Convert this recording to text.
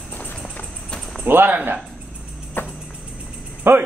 Keluar Anda. Hoi.